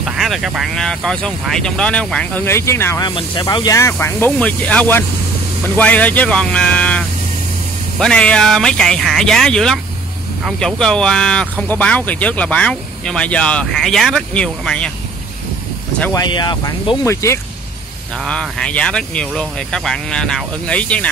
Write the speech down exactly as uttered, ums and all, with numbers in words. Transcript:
Tả rồi các bạn coi số điện thoại trong đó, nếu các bạn ưng ý chiếc nào ha, mình sẽ báo giá khoảng bốn mươi chiếc, à quên, mình quay thôi chứ còn à, bữa nay à, mấy cày hạ giá dữ lắm. Ông chủ kêu à, không có báo, kỳ trước là báo, nhưng mà giờ hạ giá rất nhiều các bạn nha. Mình sẽ quay à, khoảng bốn mươi chiếc đó, hạ giá rất nhiều luôn, thì các bạn nào ưng ý chiếc nào.